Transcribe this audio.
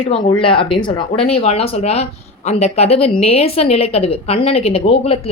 வாங்க உள்ள அப்படின்னு சொல்றான். உடனே இவாள்லாம் சொல்றா, அந்த கதவு நேச நிலை கதவு, கண்ணனுக்கு இந்த கோகுலத்துல.